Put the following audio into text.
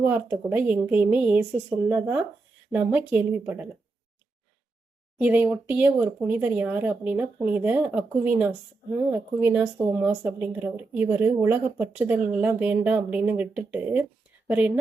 வார்த்தை கூட எங்கேயுமே இயேசு சொன்னதா நம்ம கேள்விப்படலை. இதை ஒட்டிய ஒரு புனிதர் யார் அப்படின்னா புனித அக்குவினாஸ் தோமாஸ் அப்படிங்கிறவர். இவர் உலக பற்றுதல் எல்லாம் வேண்டாம் அப்படின்னு விட்டுட்டு இவர் என்ன